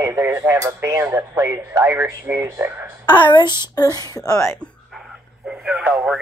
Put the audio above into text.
They have a band that plays Irish music. Irish? All right. So we're